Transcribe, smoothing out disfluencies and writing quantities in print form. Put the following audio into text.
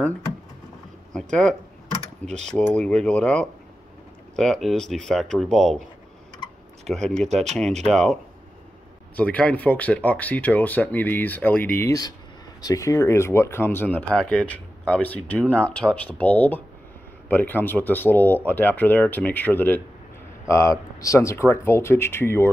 Like that, and just slowly wiggle it out. That is the factory bulb. Let's go ahead and get that changed out. So the kind folks at Auxito sent me these LEDs. So here is what comes in the package. Obviously, do not touch the bulb, but it comes with this little adapter there to make sure that it sends the correct voltage to your